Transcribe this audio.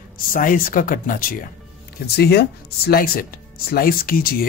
Size का कटना चाहिए। You can see here, slice it, slice कीजिए।